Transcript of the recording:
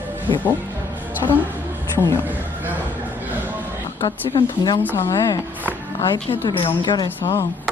그리고 촬영 종료. 아까 찍은 동영상을 아이패드로 연결해서.